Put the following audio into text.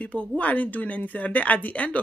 People who aren't doing anything. And then at the end of